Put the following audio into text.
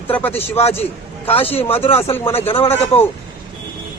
ఛత్రపతి శివాజీ, కాశీ, మధుర అసలు మనకు కనబడకపోవు.